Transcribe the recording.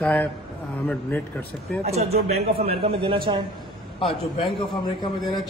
चाहे हमें डोनेट कर सकते हैं। अच्छा, जो बैंक ऑफ अमेरिका में देना चाहें? हाँ, जो बैंक ऑफ अमेरिका में देना।